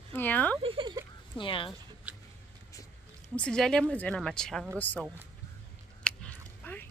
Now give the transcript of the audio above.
Yeah. Msijali, amezoea macho yangu, so. Bye.